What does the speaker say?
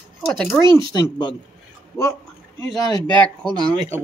Oh, it's a green stink bug. Well, he's on his back. Hold on, let me help.